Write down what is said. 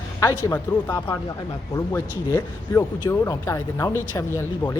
အဲ့အချိန်မှာသူတို့သားဖားတယောက်အဲ့မှာဘောလုံးပွဲကြည့်တယ်ပြီးတော့ခုကျွန်တော်တို့တောင်ပြလိုက်တယ်နောက်နေ့ချန်ပီယံလိပေါ့လေ။